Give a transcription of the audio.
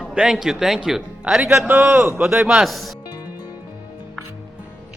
Thank you, thank you. Arigato gozaimasu.